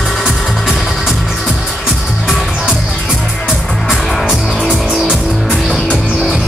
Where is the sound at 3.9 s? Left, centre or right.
Centre.